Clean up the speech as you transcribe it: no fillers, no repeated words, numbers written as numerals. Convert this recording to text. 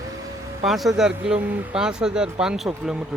5500 kilometre.